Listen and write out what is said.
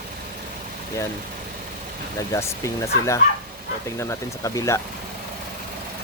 Yan. Nagasping na sila. So tingnan natin sa kabila.